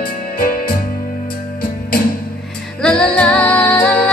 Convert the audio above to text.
La la la.